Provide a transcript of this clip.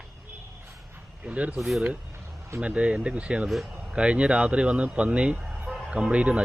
എന്റെ പേര് സുധീർ. മറ്റേ എന്റെ കൃഷിയാണിത്. കഴിഞ്ഞ രാത്രി വന്ന് പന്നി കംപ്ലീറ്റ്.